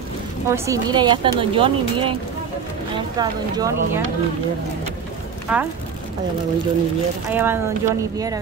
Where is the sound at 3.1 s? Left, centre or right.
Centre.